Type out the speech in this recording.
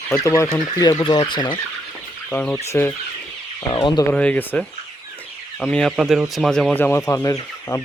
হয়তোবা এখন ক্লিয়ার বোঝা যাচ্ছে না, কারণ হচ্ছে অন্ধকার হয়ে গেছে। আমি আপনাদের হচ্ছে মাঝে মাঝে আমার ফার্মের।